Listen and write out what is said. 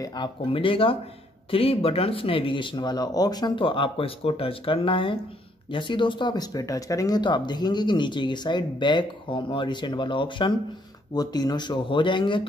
आपको मिलेगा 3 buttons navigation वाला ऑप्शन, तो आपको इसको टच करना है। जैसे ही दोस्तों आप इस पर टच करेंगे तो आप देखेंगे कि नीचे की side back, home और रिसेंट वाला ऑप्शन वो तीनों शो हो जाएंगे।